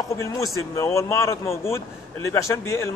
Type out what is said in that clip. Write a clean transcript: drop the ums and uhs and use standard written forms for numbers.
بالموسم. هو المعرض موجود اللي عشان.